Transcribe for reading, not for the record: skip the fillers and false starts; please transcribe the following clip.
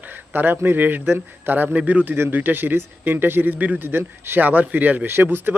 তারা আপনি রেস্ট দেন, তারা আপনি বিরতি দেন, দুইটা সিরিজ তিনটা সিরিজ বিরতি দেন, সে আবার ফিরে আসবে। সে বুঝতে।